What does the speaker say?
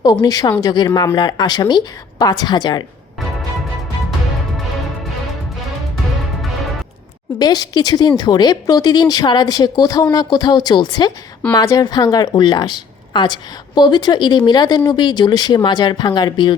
অগ্নিসংযোগের মামলার আসামি ৫,০০০। বেশ কিছুদিন ধরে প্রতিদিন সারা দেশে কোথাও না কোথাও চলছে মাজার ভাঙ্গার উল্লাস। আজ পবিত্র ঈদে মিলাদুন্নবী জুলুসে মাজার ভাঙার বিরুদ্ধে।